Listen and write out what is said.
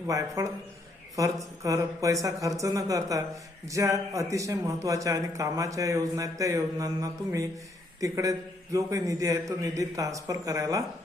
वायफळ पैसा खर्च न करता ज्या अतिशय महत्त्वाच्या आणि कामाच्या योजना आहेत, त्या योजनांना तुम्ही तिकडे जो काही निधी आहे तो निधी ट्रान्सफर करायला.